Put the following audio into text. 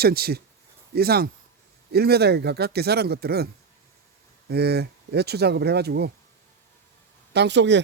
cm 이상 1m에 가깝게 자란 것들은 예초 작업을 해가지고 땅속에.